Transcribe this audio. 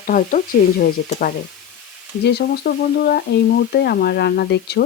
হয়তো চেঞ্জ হয়ে যেতে পারে। যে সমস্ত বন্ধুরা এই মুহূর্তে আমার রান্না দেখছো,